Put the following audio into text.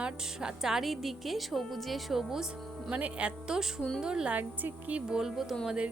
চারিদিকে সবুজে সবুজ, মানে এত সুন্দর লাগছে কি বলবো তোমাদের।